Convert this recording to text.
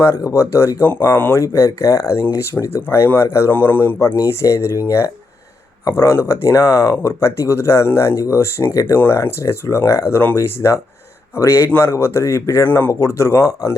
மார்க்கை பொறுத்த வரைக்கும் மொழிபெயர்க்க, அது இங்கிலீஷ் மீடியத்துக்கு 5 மார்க், அது ரொம்ப ரொம்ப இம்பார்ட்டன்ட், ஈஸியாக எழுதிருவீங்க. அப்புறம் வந்து பார்த்திங்கன்னா ஒரு பத்தி கொடுத்துட்டு அது வந்து 5 கொஸ்டின் கேட்டு உங்களை ஆன்சர் எழுத சொல்லுவாங்க, அது ரொம்ப ஈஸி தான். அப்புறம் 8 மார்க்கை பொறுத்த வரைக்கும் ரிப்பீட்டடாக நம்ம கொடுத்துருக்கோம். அந்த.